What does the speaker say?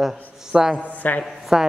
Sai. Sai.